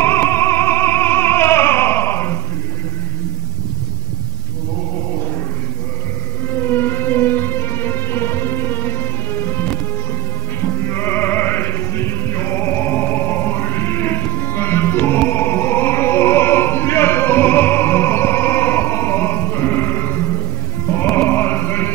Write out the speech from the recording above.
(no speech)